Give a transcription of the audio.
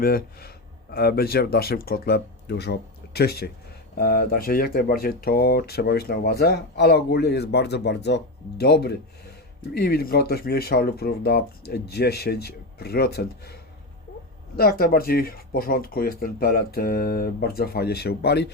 Będzie w naszym kotle dużo czyściej. Także jak najbardziej to trzeba mieć na uwadze, ale ogólnie jest bardzo, bardzo dobry. I wilgotność mniejsza lub równa 10%. No jak najbardziej w porządku jest ten pelet, bardzo fajnie się pali.